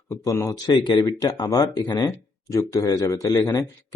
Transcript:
উৎপন্ন হচ্ছে, এই ক্যারি বিটটা আবার এখানে যুক্ত হয়ে যাবে। তাহলে এখানে।